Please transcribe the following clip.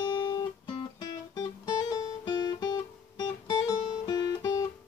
(no speech)